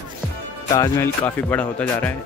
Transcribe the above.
ताजमहल काफ़ी बड़ा होता जा रहा है।